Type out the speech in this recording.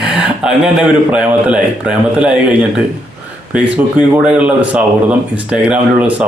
അങ്ങനെ ഒരു പ്രേമത്തിലായി കഴിഞ്ഞിട്ട് ഫേസ്ബുക്കിൽ കൂടെയുള്ള ഒരു സൗഹൃദം, ഇൻസ്റ്റാഗ്രാമിലുള്ള.